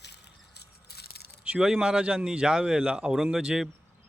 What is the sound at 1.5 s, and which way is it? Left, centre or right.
A man's voice, centre.